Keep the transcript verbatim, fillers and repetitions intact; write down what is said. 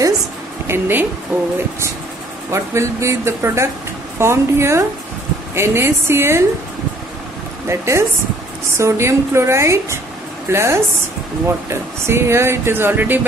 Is N A O H. What will be the product formed here? N A C L, that is sodium chloride plus water. See here it is already